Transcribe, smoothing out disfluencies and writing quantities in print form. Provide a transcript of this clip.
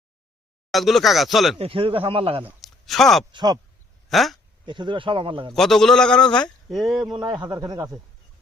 গাছগুলো কাকা চলেন। এই খেজুর গাছ আমার লাগানো। সব? সব। হ্যাঁ, এই খেজুর গাছ সব আমার লাগানো। কতগুলো লাগানো ভাই? এ মনে হয় হাজার খানেক আছে।